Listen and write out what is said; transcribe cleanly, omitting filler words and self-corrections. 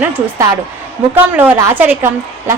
చూస్తాడు. ముఖంలో రాచరికం.